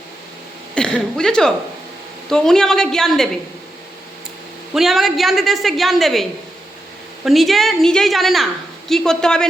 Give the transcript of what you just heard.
বুঝেছো তো? উনি আমাকে জ্ঞান দেবে, উনি আমাকে জ্ঞান দিতে এসছে, জ্ঞান দেবে। ও নিজে নিজেই জানে না কি করতে হবে।